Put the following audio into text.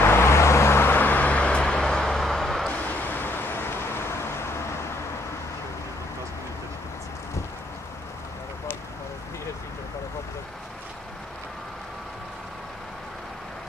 (no speech)